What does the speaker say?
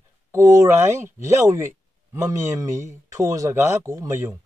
ကိုယ်တိုင်ရောက်၍ မမြင်မီ ထိုစကားကို မယုံ။